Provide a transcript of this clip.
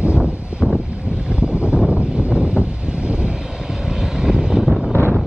(no speech)